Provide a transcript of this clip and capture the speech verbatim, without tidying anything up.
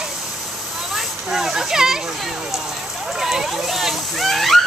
Okay.